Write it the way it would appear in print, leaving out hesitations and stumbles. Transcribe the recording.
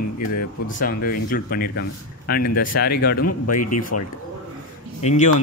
இது புதுசாக வந்து இன்க்ளூட் பண்ணியிருக்காங்க. அண்ட் இந்த சாரி கார்டும் பை டிஃபால்ட். இங்கேயும்.